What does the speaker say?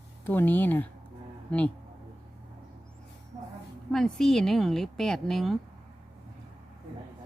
ตัวนี้นะ นี่ มัน41หรือ81